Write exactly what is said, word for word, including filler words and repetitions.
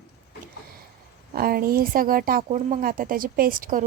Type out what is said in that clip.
आणि हे सगळं टाकून मग आता त्याची पेस्ट करून.